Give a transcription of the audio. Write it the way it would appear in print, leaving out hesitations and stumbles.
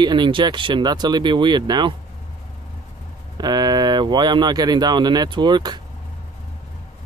An injection. That's a little bit weird now. Why I'm not getting down the network?